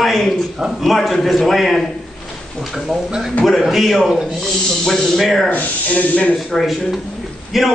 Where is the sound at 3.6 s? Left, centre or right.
Centre.